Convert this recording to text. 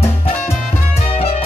(no speech)